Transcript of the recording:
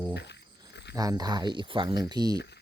ด้านท้ายอีกฝั่งหนึ่งที่